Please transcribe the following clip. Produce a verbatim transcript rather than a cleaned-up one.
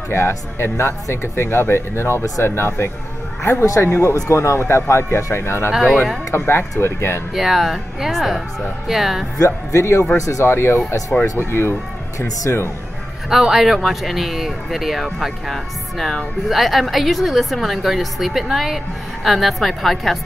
Podcast and not think a thing of it, and then all of a sudden I'll think, I wish I knew what was going on with that podcast right now, and I'll go Oh, yeah? and come back to it again. Yeah, yeah. Stuff, so. Yeah. The video versus audio as far as what you consume. Oh, I don't watch any video podcasts, no, because I, I'm, I usually listen when I'm going to sleep at night. Um, that's my podcast.